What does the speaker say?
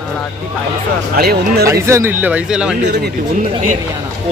അളിയ ഒന്ന് പൈസ ഒന്നും ഇല്ല, പൈസ എല്ലാം വണ്ടി വെച്ച് കൂട്ടി. ഒന്ന്.